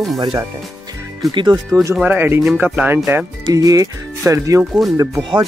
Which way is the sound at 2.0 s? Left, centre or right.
Right.